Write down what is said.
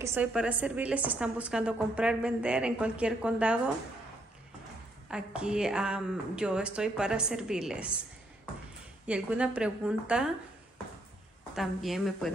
Aquí estoy para servirles si están buscando comprar, vender en cualquier condado. Aquí yo estoy para servirles. Y alguna pregunta también me pueden.